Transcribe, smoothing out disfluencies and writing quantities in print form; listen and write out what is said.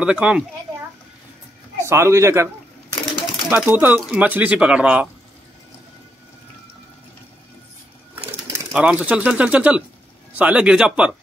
दे काम सारू की कर बस, तू तो मछली सी पकड़ रहा। आराम से चल चल चल चल चल, साले गिर जा पर।